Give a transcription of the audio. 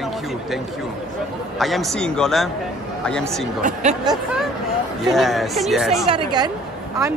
Thank you, thank you. I am single, eh? I am single. Yes. Can you say that again? I'm